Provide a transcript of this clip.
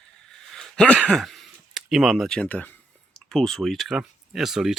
I mam nacięte pół słoiczka. Jest to